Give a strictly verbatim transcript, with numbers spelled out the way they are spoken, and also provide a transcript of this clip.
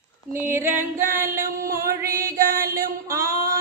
நிறங்களும் மொழிகளும்.